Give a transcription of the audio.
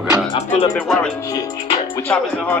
I pull up in Rarers and shit. With choppers and hard.